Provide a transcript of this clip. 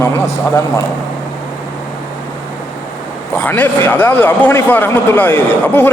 இமாம்லாம் சாதாரணமானவங்க. ஹனீஃபி, அதாவது Abu Hanifa ரஹ்மத்துல்லாஹி, அபு.